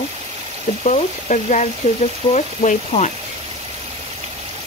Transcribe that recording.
The boat arrived to the fourth waypoint.